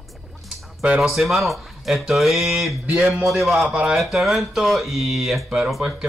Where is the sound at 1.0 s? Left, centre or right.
Centre.